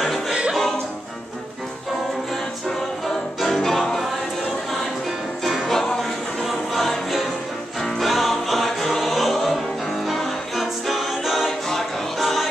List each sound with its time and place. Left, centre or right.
0.3 s music: right
3.3 s music: centre
5.4 s music: centre
5.7 s music: centre
6.4 s music: centre